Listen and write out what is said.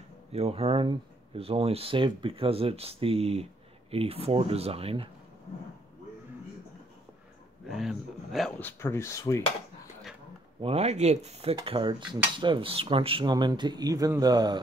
The O'Hearn is only saved because it's the 84 design. And that was pretty sweet. When I get thick cards, instead of scrunching them into even the